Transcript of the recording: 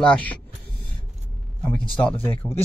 Flash, and we can start the vehicle. This